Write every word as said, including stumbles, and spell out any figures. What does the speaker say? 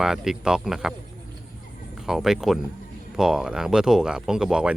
ว่า TikTok นะครับ เขาไปคนพ่อเบอร์โทรกับผมก็บอกไว้